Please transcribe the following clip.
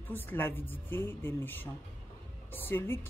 Pousse l'avidité des méchants. Celui qui